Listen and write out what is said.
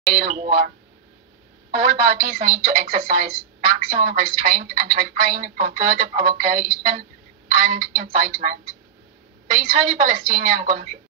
War. All parties need to exercise maximum restraint and refrain from further provocation and incitement. The Israeli-Palestinian